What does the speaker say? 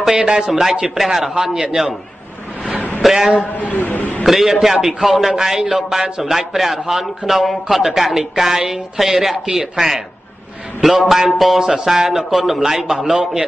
ពេលដែលសម្រេចជាព្រះអរហន្តញាតិញោម ព្រះគ្រាធភិក្ខុនឹងឯង លោកបានសម្រេចព្រះអរហន្តក្នុងខុទ្ទកនិកាយថេរគាថា លោកបានពោលសរសើរនៅគុណតម្លៃរបស់លោកញាតិ។